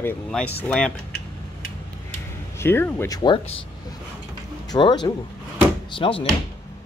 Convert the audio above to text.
A nice lamp here, which works. Drawers, ooh, smells new.